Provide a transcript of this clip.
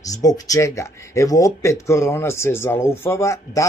Zbog čega? Evo opet korona se zalaufava, da.